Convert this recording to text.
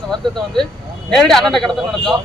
வருத்தத்தை வந்து நேரடி அண்ணன் கடத்த நினைச்சோம்.